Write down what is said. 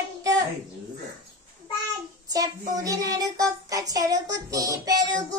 చెప్పు తినడు కొక్క చెరుకు తీ పెరుగు.